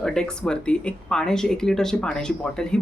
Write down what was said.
डेस्कवरती एक पाण्याची 1 लिटरची पाण्याची बॉटल ही.